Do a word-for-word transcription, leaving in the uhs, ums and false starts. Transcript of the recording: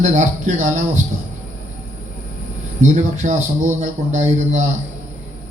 രാഷ്ട്രീയ കാലാവസ്ഥ, ന്യൂനപക്ഷ സമൂഹങ്ങൾക്കുണ്ടായിരുന്ന.